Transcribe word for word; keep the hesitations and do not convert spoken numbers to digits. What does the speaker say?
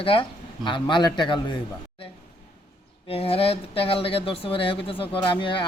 টাকা আর মালের টাকা লইবা। হ্যাঁ, টাকার লেগে ধরছে পারে, হ্যাঁ কইতেছে কর আমি।